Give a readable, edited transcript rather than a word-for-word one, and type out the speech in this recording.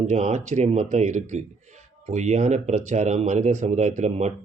கொஞ்சம் ஆச்சரியமாக தான் இருக்குது. பொய்யான பிரச்சாரம் மனித சமுதாயத்தில்.